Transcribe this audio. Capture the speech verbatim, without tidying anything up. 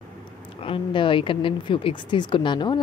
And ఇక్కడ నేను few pics తీసుకున్నాను.